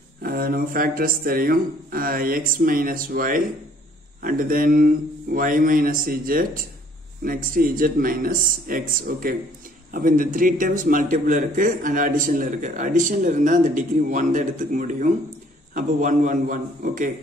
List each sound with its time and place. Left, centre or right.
0.2 s a man's voice: right